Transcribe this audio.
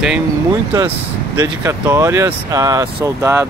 Tem muitas dedicatórias a soldados.